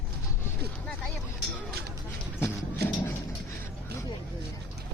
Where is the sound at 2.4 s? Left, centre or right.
Left.